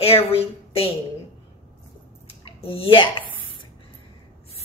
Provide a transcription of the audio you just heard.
everything. Yes.